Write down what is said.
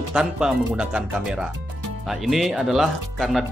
tanpa menggunakan kamera. Nah, ini adalah karena